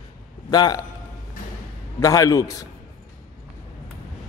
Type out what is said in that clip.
Da Hilux.